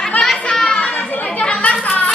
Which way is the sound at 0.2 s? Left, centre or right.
Centre.